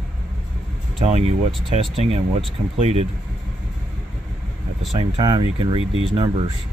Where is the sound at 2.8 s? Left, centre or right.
Right.